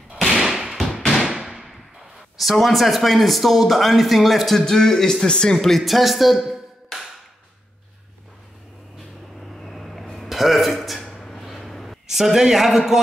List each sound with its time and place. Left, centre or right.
0.3 s thump: centre
1.2 s a sound: centre
2.3 s speech: centre
5.2 s speech: left
5.5 s speech: centre
6.9 s clapping: centre
9.4 s vehicle: centre
10.1 s a sound: centre
12.1 s a man's voice: centre